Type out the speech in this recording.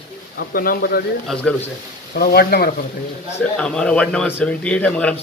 आपका नाम बता दीजिए। असगर हुसैन। थोड़ा वार्ड नंबर आपका बताइए। सर, हमारा वार्ड नंबर 78 है, मगर हम।